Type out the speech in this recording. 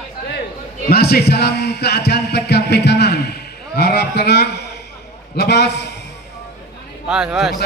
Masih dalam keadaan pegang-pegangan. Harap tenang. Lepas. Pas, pas.